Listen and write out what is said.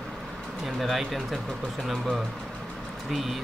And the right answer for question number 3 is